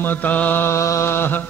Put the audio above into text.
ಮತಾಃ.